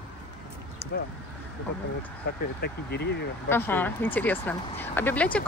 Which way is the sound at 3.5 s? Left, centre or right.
Centre.